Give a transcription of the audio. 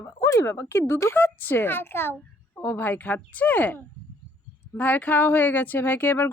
ওরে বাবা, কি দুধু খাচ্ছে? ও ভাই খাচ্ছে? ভাইয়ের খাওয়া হয়ে গেছে, ভাইকে এবার।